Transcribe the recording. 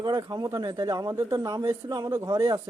করার ক্ষমতা নেই। তাহলে আমাদের তো নাম এসেছিলো, আমাদের ঘরে আছে।